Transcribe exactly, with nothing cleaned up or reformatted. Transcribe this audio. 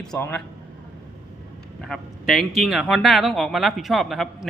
สิบสอง นะ นะครับ แต่จริงๆอ่ะ Honda ต้องออกมารับผิดชอบนะครับ